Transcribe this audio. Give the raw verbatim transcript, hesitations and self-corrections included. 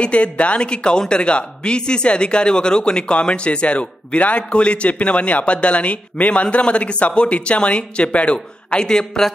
అయితే దానికి కౌంటర్గా బీసీసీ అధికారి ఒకరు కొన్ని కామెంట్స్ చేశారు. విరాట్ కోహ్లీ చెప్పినవన్నీ అబద్ధాలని, మేమందరం అతనికి సపోర్ట్ ఇచ్చామని చెప్పాడు. అయితే.